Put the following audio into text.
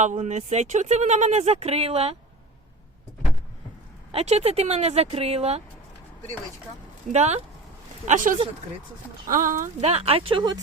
Каву несе. Чого це вона мене закрила? А чого це ти мене закрила? Привычка. Да? А що за Открыться. А, да? А чого?